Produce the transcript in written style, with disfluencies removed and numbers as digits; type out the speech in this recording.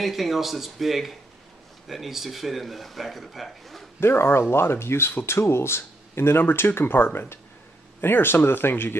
Anything else that's big that needs to fit in the back of the pack. There are a lot of useful tools in the number 2 compartment. And here are some of the things you get.